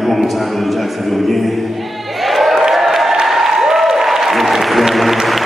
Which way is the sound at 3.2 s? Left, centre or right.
Centre.